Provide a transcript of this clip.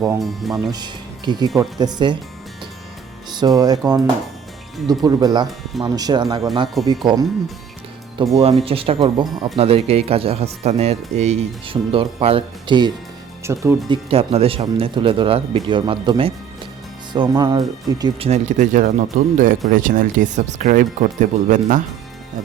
এবং মানুষ কি কি করতেছে। সো এখন দুপুরবেলা মানুষের আনাগোনা খুবই কম, তবুও আমি চেষ্টা করব আপনাদেরকে এই কাজাখস্তানের এই সুন্দর পার্কটির চতুর্দিকটা আপনাদের সামনে তুলে ধরার ভিডিওর মাধ্যমে। সো আমার ইউটিউব চ্যানেলটিতে যারা নতুন, দয়া করে চ্যানেলটি সাবস্ক্রাইব করতে ভুলবেন না।